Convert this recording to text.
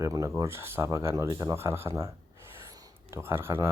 প্রেমনগর চা বাগানের এখানে কারখানা। তো কারখানা।